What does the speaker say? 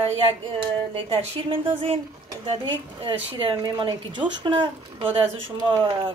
1 لیتر شیر مندازین در دیگ، شیر می‌مانین که جوش کنه. بعد از او شما.